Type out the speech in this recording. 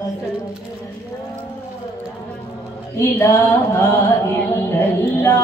इलाहा इल्लल्लाह।